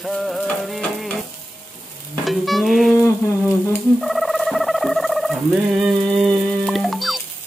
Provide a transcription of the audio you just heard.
Amen.